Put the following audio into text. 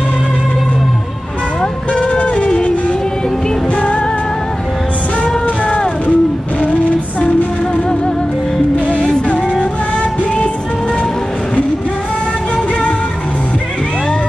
Aku ingin kita selalu bersama, melewati semua rintangan dan.